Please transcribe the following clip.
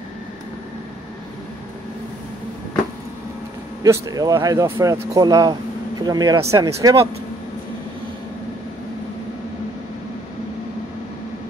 Just det, jag var här idag för att kolla, programmera sändningsschemat.